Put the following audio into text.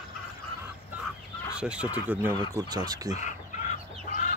Sześciotygodniowe kurczaczki.